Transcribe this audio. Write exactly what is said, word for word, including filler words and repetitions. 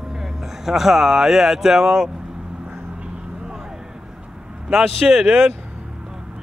Yeah, Temo. Not shit, dude.